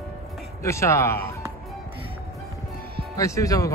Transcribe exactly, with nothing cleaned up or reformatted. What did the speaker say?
よっしゃー。はい、しゅうちゃんも。